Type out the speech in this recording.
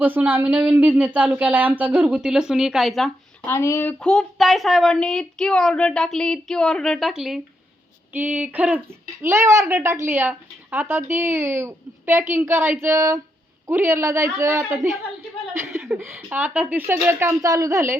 पासून आम्ही नवीन बिझनेस चालू केला आहे आमचा घरगुती लसूण विकायचा. आणि खूप ताई साहेबांनी इतकी ऑर्डर टाकली, इतकी ऑर्डर टाकली की खरंच लय ऑर्डर टाकली या. आता ती पॅकिंग करायचं, कुरिअरला जायचं, आता ते सगळं काम चालू झालंय.